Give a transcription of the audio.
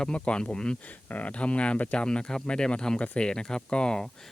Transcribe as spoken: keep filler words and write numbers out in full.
เมื่อก่อนผมเอ่อทำงานประจำนะครับ ไม่ได้มาทำเกษตรนะครับ ก็